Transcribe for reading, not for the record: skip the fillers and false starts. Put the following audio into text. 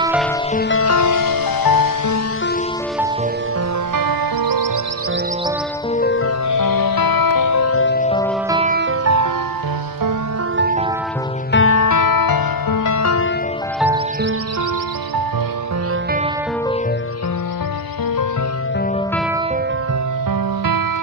(no speech)